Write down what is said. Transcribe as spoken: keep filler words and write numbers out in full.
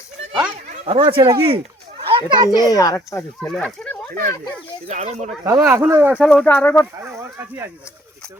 আরো আছে নাকি? এটা মেয়ে, আর একটা আছে, ছেলে আছে। তাহলে এখনো আসলে ওটা আরেকবার।